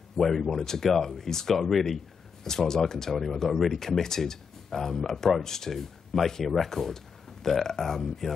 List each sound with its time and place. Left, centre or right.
0.2 s speech: centre
1.7 s speech: centre
2.4 s speech: centre
6.4 s speech: centre
6.7 s speech: centre